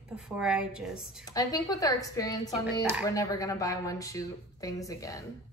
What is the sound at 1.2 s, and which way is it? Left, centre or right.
Speech, centre.